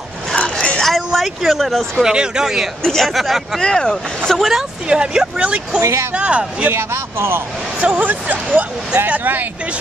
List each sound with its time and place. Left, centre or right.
0.4 s a sound: left
0.7 s a sound: centre
2.0 s speech: centre
2.8 s speech: centre
3.1 s speech: centre
3.6 s speech: centre
4.4 s speech: centre
4.8 s speech: centre
5.8 s speech: right
6.1 s speech: right
6.7 s speech: right
7.8 s speech: right